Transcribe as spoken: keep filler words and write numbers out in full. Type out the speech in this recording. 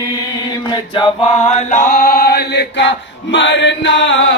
में जवालाल का मरना।